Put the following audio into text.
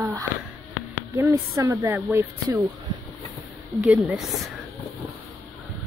Give me some of that wave 2 goodness.